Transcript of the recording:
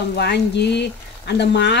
வாங்கி அந்த.